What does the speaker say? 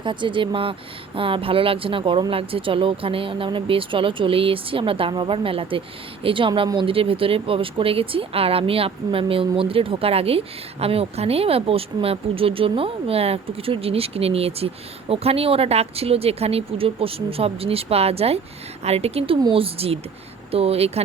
দেখাচ্ছে যে মা ভালো লাগছে না, গরম লাগছে, চলো ওখানে। মানে বেশ চলো, চলেই এসেছি আমরা দান বাবার মেলাতে। এই যে আমরা মন্দিরের ভেতরে প্রবেশ করে গেছি। আর আমি মন্দিরে ঢোকার আগেই আমি ওখানে পুজোর জন্য একটু কিছু জিনিস কিনে নিয়েছি। ওখানেই ওরা ডাকছিল যে এখানেই পুজোর সব জিনিস পাওয়া যায়। আর এটা কিন্তু মসজিদ, তো এখানে।